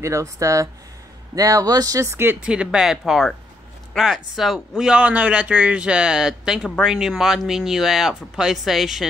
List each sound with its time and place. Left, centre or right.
0.0 s speech: right
1.3 s speech: right
2.4 s speech: centre